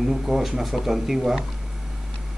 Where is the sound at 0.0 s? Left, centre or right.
Centre.